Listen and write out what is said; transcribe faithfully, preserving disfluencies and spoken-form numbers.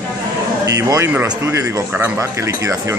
Y voy, me lo estudio y digo, caramba, qué liquidación.